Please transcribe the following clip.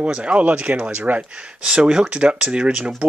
Was I? Oh, logic analyzer, right. So we hooked it up to the original board.